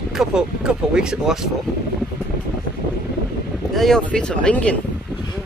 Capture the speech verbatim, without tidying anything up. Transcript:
Couple, couple of weeks it lasts for. Yeah, your feet are minging.